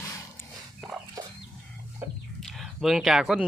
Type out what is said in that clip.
เบิ่งจากคน